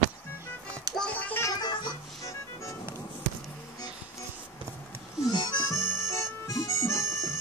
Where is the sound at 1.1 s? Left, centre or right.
Left.